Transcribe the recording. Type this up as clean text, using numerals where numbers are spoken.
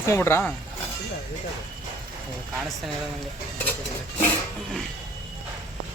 ಮಾಡ್ಬಿಟ್ರಾ? ಕಾಣಿಸ್ತಾನೆ ಇಲ್ಲ ನನಗೆ.